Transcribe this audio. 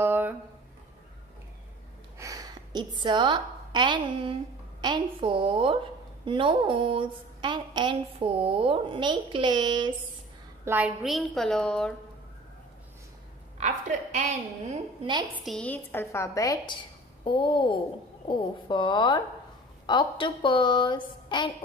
It's a N. N for nose and N for necklace. Light green color. After N, next is alphabet O. O for octopus and